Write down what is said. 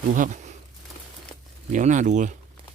ดูครับ เหนียวหน้าดูเลย